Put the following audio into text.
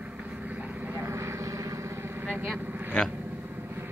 Right here. Yeah.